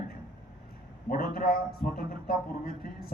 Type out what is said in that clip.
છે. વડોદરા સ્વતંત્રતા પૂર્વેથી.